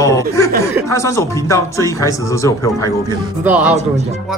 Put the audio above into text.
他算是我频道最一开始的时候是有陪我拍过片的。知道啊，我跟你讲。